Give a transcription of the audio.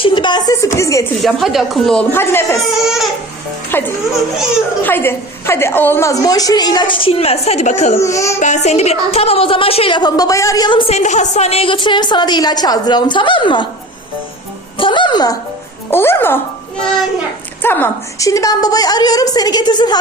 Şimdi ben size sürpriz getireceğim. Hadi akıllı oğlum. Hadi nefes. Hadi. Hadi. Hadi olmaz. Boş yere ilaç içilmez. Hadi bakalım. Ben seni de bir... Tamam o zaman şöyle yapalım. Babayı arayalım. Seni de hastaneye götürelim. Sana da ilaç yazdıralım. Tamam mı? Tamam mı? Olur mu? Tamam. Şimdi ben babayı arıyorum. Seni getirsin.